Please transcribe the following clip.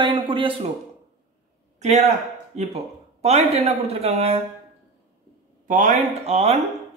லைனுக்குரிய slope. கிளியரா? இப்போ point என்ன கொடுத்துருக்காங்க? Point on.